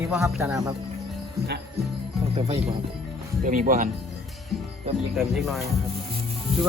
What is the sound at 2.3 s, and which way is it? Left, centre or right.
Speech, centre.